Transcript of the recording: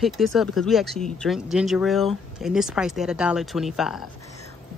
Picked this up because we actually drink ginger ale, and this priced at $1.25.